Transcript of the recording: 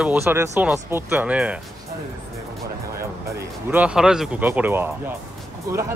おしゃれそうなスポットやね。おしゃれですね、ここら辺はやっぱり。裏原宿か、これは。いや、ここ裏原。